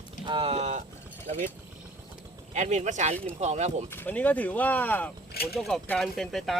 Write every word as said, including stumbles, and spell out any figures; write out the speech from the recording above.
อ่าลวิทย์ แอดมินวัชชาริมคลองนะครับผม วันนี้ก็ถือว่าผลประกอบการเป็นไปตาม